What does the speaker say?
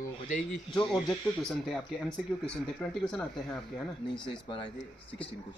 हो जाएगी। जो ऑब्जेक्टिव क्वेश्चन थे आपके, MCQ question थे, 20 क्वेश्चन आते हैं आपके, है ना? नहीं सर, इस बार आए थे 16 क्वेश्चन।